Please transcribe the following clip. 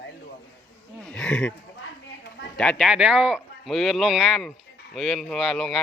จ้าจ้าเดี๋ยว มื้ออื่นลงงาน มื้ออื่นว่าลงงาน